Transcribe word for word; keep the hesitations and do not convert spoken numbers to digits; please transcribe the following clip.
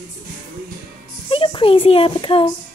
Are you crazy, Abico?